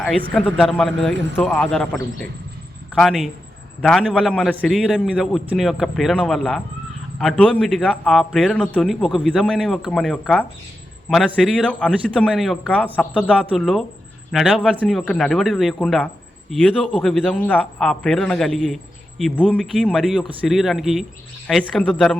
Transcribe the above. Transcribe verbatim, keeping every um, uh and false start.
అయస్కాంత ధర్మాల మీద ఎంతో ఆధారపడి ఉంటాయి. కానీ దానివల్ల మన శరీరం మీద వచ్చిన యొక్క ప్రేరణ వల్ల ఆటోమేటిక్గా ఆ ప్రేరణతోని ఒక విధమైన యొక్క మన యొక్క మన శరీరం అనుచితమైన యొక్క సప్తధాతుల్లో నడవలసిన యొక్క నడవడి లేకుండా ఏదో ఒక విధంగా ఆ ప్రేరణ కలిగి ఈ భూమికి మరియు యొక్క శరీరానికి అయస్కాంత ధర్మ.